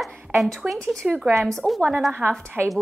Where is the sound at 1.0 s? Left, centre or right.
Right.